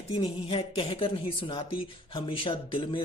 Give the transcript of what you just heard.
नहीं है, कहकर नहीं सुनाती, हमेशा दिल में।